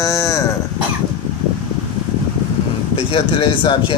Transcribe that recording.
ไปเที่ยวทะเลสาบเชียง